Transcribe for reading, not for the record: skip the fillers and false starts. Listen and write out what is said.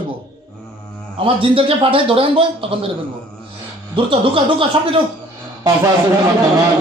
আমার জিনদেরকে পাঠাই ধরে আনবো, তখন মেরে ফেলবো। দ্রুত ঢুকা ঢুকা, সব ঢুক। অফার।